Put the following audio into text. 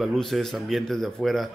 Las luces, ambientes de afuera.